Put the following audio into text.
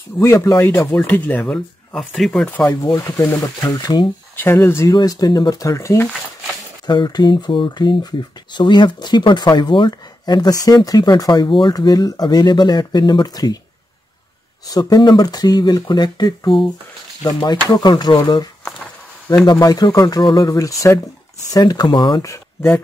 We applied a voltage level of 3.5 volt to pin number 13. Channel 0 is pin number 13, 13, 14, 15. So we have 3.5 volt, and the same 3.5 volt will available at pin number 3. So pin number 3 will connect it to the microcontroller. When the microcontroller will send command, that